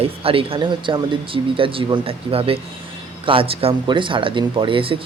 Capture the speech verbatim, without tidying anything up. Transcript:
আর এখানে হচ্ছে আমাদের জীবিকা জীবনটা কীভাবে কাজ কাম করে সারাদিন পরে এসে।